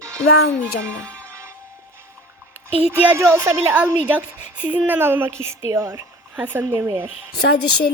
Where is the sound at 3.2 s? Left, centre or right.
Right.